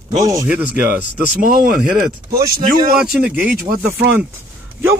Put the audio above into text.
Go, hit this gas. The small one, hit it. Push the You watching the gauge, what the front? Yo.